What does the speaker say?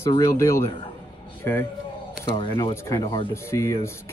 The real deal there, okay? Sorry, I know it's kind of hard to see as